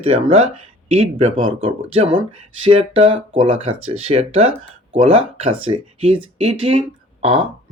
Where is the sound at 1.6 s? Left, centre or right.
Right.